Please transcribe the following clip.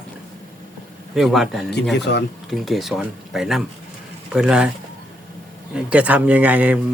เรียกวัดอัน กินเกสร กินเกสรไปนำเพิ่นว่าจะทำยังไง